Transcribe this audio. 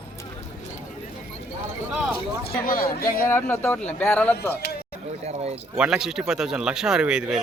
1,65,000, 1,65,000.